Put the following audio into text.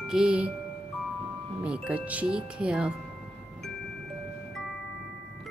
Okay, make a cheek here.